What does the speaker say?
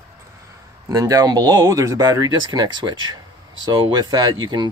And then down below, there's a battery disconnect switch. So with that, you can